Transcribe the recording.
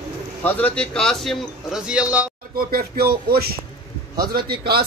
حضرت قاسم رضی اللہ عنہ پٮ۪ٹھ پیوٚو اوٚش۔ حضرت قاسم۔